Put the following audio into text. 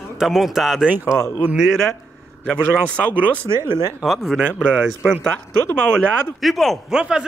Tá montado, hein? Ó, o Neira. Já vou jogar um sal grosso nele, né? Óbvio, né? Pra espantar. Todo mal olhado. E bom, vamos fazer